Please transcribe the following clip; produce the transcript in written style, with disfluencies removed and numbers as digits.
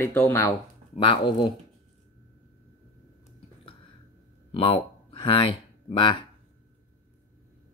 Đi tô màu 3 ô vuông. 1 2 3.